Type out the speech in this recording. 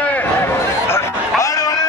மாடு.